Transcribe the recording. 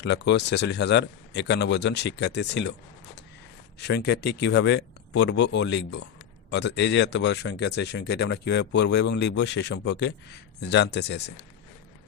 10,46,091 জন শিক্ষার্থী ছিল। সংখ্যাটি কিভাবে পড়ব ও লিখব, অর্থাৎ এই যে এত বড় সংখ্যা আছে, এই সংখ্যাটি আমরা কীভাবে পড়ব এবং লিখব সে সম্পর্কে জানতে চেয়েছে।